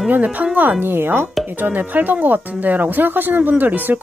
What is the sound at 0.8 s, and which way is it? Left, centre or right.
Speech, right.